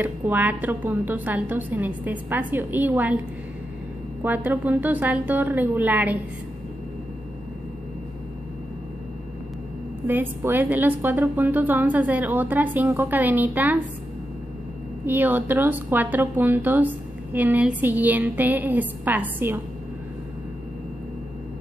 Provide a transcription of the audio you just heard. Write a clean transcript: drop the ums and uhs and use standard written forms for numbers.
4 puntos altos en este espacio, igual 4 puntos altos regulares. Después de los 4 puntos vamos a hacer otras 5 cadenitas y otros 4 puntos en el siguiente espacio.